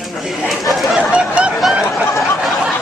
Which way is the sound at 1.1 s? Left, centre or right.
Centre.